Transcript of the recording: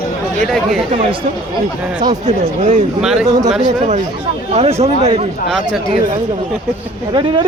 এটা কি? চান্স দিল। আরে ছবি বাইরে। আচ্ছা, ঠিক আছে। Ready ready.